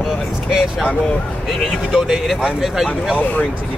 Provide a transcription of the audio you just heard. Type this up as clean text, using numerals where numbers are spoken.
His cash out and you can donate. And that's how you can help. Offering to give.